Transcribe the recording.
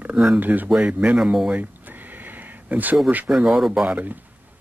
Earned his way minimally. And Silver Spring Auto Body.